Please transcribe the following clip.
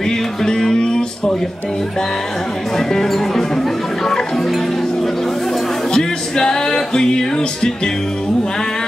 Real blues for your baby, just like we used to do.